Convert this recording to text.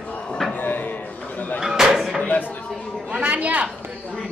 Yeah, you're gonna like it. The last. Monanya.